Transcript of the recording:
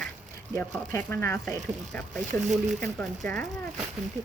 เดี๋ยวขอแพ็คมะนาวใส่ถุงกลับไปชลบุรีกันก่อนจ้า ขอบคุณที่